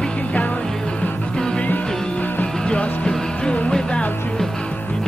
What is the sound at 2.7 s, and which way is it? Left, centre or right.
Music, left.